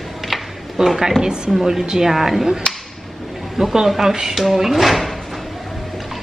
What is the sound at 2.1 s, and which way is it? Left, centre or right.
Speech, centre.